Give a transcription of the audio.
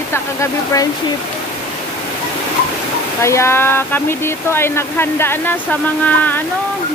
Kagabi, friendship. Kaya kami dito ay naghanda na sa mga ano,